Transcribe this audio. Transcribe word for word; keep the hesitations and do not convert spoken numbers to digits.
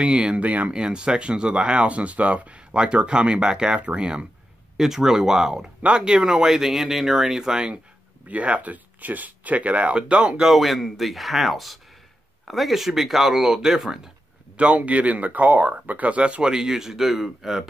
Seeing them in sections of the house and stuff like they're coming back after him. It's really wild. Not giving away the ending or anything. You have to just check it out. But don't go in the house. I think it should be called a little different. Don't get in the car, because that's what he usually do. Uh,